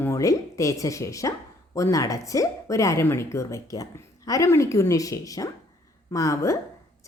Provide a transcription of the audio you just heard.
മുകളിൽ തേച്ച ശേഷം ഒന്നടച്ച് ഒരു അരമണിക്കൂർ വയ്ക്കുക. അരമണിക്കൂറിന് ശേഷം മാവ്.